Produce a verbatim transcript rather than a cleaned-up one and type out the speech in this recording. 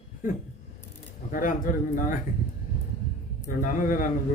ఒకరే అంత రెండు అన్నది.